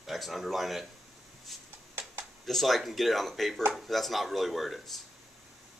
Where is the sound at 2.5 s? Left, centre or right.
Centre.